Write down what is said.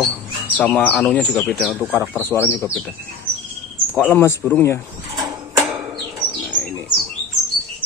Sama anunya juga beda, untuk karakter suaranya juga beda. Kok lemas burungnya? Nah ini.